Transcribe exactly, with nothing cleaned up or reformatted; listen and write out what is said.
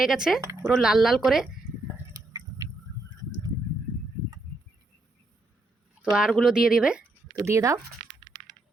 গেছে পুরো লাল লাল করে। তো আরগুলো দিয়ে দেবে, তো দিয়ে দাও।